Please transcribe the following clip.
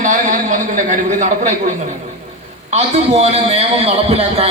ആരെങ്കിലും വന്നിട്ടുള്ള കാര്യം ഇത് നടപ്പിലായിക്കൊള്ളുന്നുണ്ട്. അതുപോലെ നിയമം നടപ്പിലാക്കാൻ.